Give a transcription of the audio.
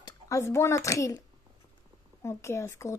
אז בואו נתחיל. אוקיי, אז.